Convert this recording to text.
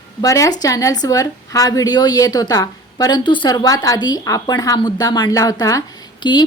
बऱ्याच चॅनल्सवर हा व्हिडिओ येत होता, परंतु सर्वात आधी आपण हा मुद्दा मांडला होता की.